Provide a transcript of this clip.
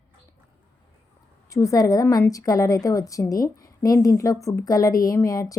చూసారు కదా, మంచి కలర్ అయితే వచ్చింది. నేను దీంట్లో ఫుడ్ కలర్ ఏమి యాడ్